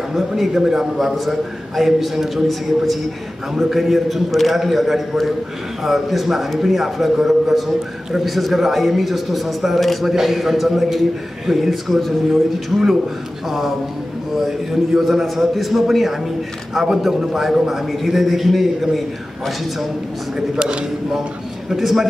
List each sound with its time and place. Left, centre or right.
0.1 s a man's voice: centre
20.5 s speech: right
21.6 s a man's voice: centre